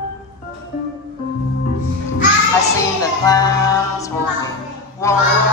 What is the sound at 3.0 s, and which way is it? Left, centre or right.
Music, centre.